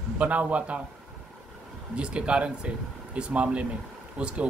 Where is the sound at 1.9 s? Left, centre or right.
Right.